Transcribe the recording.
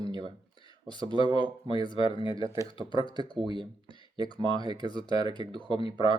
Сумніви. Особливо моє звернення для тих, хто практикує, як маги, як езотерик, як духовні практики.